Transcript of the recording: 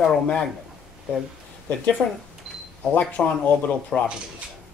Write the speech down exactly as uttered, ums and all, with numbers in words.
Ferromagnet. They're, they're different electron orbital properties.